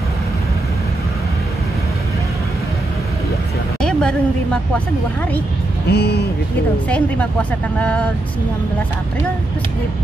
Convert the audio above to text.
Saya baru nerima kuasa 2 hari. Gitu. Saya nerima kuasa tanggal 19 April, terus di